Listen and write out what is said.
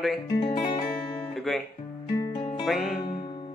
Going. Peng.